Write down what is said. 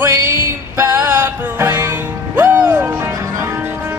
Rain, purple rain. Woo!